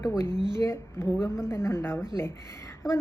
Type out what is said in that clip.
വലിയ ഭൂകമ്പം തന്നെ ഉണ്ടാവും അല്ലേ? അപ്പം.